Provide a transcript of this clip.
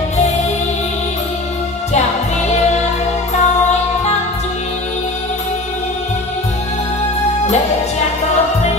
Ly chẳng biết nói năng chi, lệ tràn bờ mi.